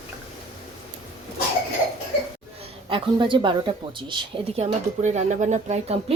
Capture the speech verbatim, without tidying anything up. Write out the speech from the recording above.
এখন বাজে বারোটা পঁচিশ। এদিকে আমার দুপুরে রান্নাবান্না প্রায় কমপ্লিট।